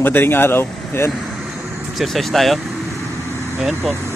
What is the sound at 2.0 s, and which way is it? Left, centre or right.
Speech, centre.